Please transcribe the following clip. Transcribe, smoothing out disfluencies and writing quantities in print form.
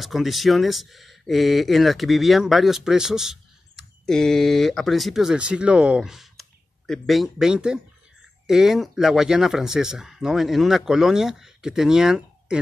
Condiciones en las que vivían varios presos a principios del siglo XX en la Guayana Francesa, ¿no? En una colonia que tenían.